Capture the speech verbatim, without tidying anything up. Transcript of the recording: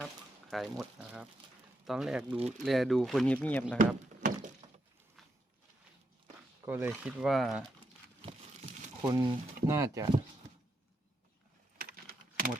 ขายหมดนะครับ ตอนแรกดูแลดูคนเงียบๆนะครับ ก็เลยคิดว่า คนน่าจะ หมด